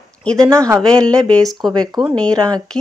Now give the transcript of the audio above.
ಇದನ್ನು ಹವೆಯಲ್ಲೇ ಬೇಯಿಸ್ಕೋಬೇಕು, ನೀರು ಹಾಕಿ.